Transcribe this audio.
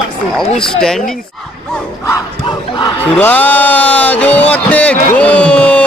Outstanding Suraj, what a goal!